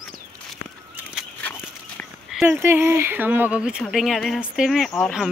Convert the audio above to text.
चलते हैं, अम्मा को भी छोड़ेंगे आधे रास्ते में और हम।